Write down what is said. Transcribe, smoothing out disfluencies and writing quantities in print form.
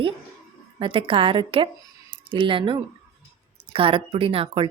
ಮತ್ತು ಖಾರಕ್ಕೆ ಇಲ್ಲಿ ನಾನು ಖಾರದ ಪುಡಿನ ಹಾಕ್ಕೊಳ್ತೀನಿ.